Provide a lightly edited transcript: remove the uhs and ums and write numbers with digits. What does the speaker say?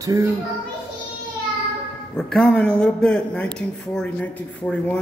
Two. We're coming a little bit, 1940, 1941.